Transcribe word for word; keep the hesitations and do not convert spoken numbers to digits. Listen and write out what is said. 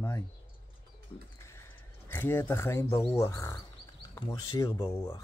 חיה את החיים ברוח, כמו שיר ברוח.